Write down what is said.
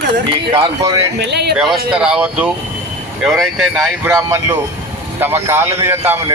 ఈ కార్పొరేట్ వ్యవస్థ రావద్దు. ఎవరైతే నాయి బ్రాహ్మణులు తమ కాళ్ళ మీద తాము.